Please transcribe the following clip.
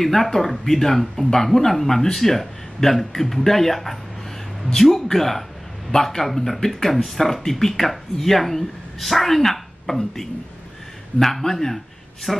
Koordinator Bidang Pembangunan Manusia dan Kebudayaan juga bakal menerbitkan sertifikat yang sangat penting. Namanya.